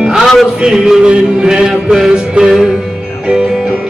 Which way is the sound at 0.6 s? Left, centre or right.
Centre.